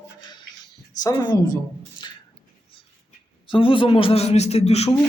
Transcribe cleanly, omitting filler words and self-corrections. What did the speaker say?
Санвузол. Санвузол можна розмістити душову.